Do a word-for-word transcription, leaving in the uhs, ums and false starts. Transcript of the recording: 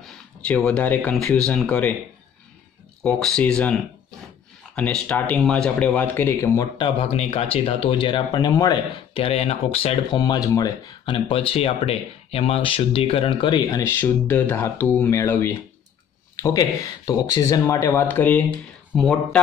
જે વધારે કન્ફ્યુઝન કરે, ઓક્સિજન. અને સ્ટાર્ટિંગમાં જ આપણે વાત કરી કે મોટા ભાગની કાચી ધાતુઓ જ્યારે આપણને મળે ત્યારે એના ઓક્સાઇડ ફોર્મમાં જ મળે અને પછી આપણે એમાં શુદ્ધિકરણ કરી અને શુદ્ધ ધાતુ મેળવીએ. ઓકે, તો ઓક્સિજન માટે વાત કરીએ. મોટા.